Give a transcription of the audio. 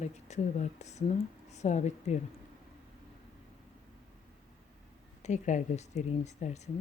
Tığ battısına sabitliyorum. Tekrar göstereyim isterseniz.